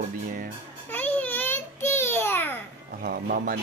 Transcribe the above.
दिए हैं। हाँ मामा।